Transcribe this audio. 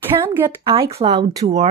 Can't get iCloud to work.